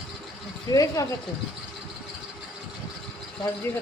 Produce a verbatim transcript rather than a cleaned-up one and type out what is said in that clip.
Fresh আছে খুব, sauce দিয়ে।